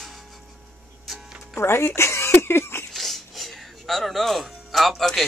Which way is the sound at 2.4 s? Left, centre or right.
Left.